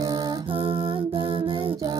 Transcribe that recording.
ብርሃን በምልጃ።